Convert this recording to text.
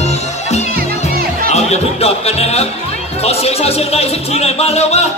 เอาอย่าเพิ่ง drop กันนะครับ ขอเสียงชาวเชียงรายสักทีหน่อยมาเร็วมา